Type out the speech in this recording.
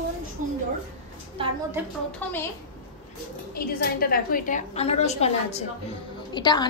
সুন্দর। তার মধ্যে প্রথমে এই ডিজাইনটা দেখো, এটা আনারস বালা আছে, এটা।